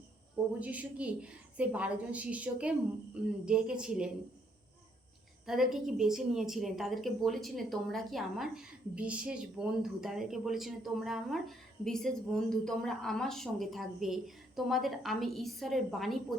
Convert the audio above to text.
প্রভু যিশু কি সে 12 জন শিষ্যকে ডেকেছিলেন, তাদেরকে কি বেছে নিয়েছিলেন, তাদেরকে বলেছিলেন তোমরা কি আমার বিশেষ বন্ধু, তাদেরকে বলেছিলেন তোমরা আমার বিশেষ বন্ধু, তোমরা আমার সঙ্গে থাকবে, তোমাদের আমি ঈশ্বরের বাণী।